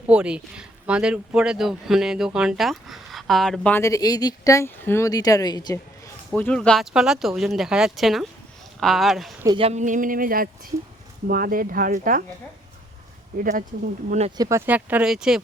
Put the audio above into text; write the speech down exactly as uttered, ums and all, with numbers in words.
উপরে, বাঁধের উপরে মানে দোকানটা। আর বাঁধের এই দিকটায় নদীটা রয়েছে। প্রচুর গাছপালা তো, ওই জন্য দেখা যাচ্ছে না। আর এই যে আমি নেমে নেমে যাচ্ছি বাঁধের ঢালটা, এটা হচ্ছে মনে হচ্ছে পাশে একটা রয়েছে।